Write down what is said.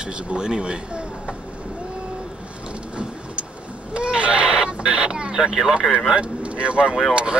Visible anywhere. Chuck your locker in, mate. Yeah, one wheel on the back.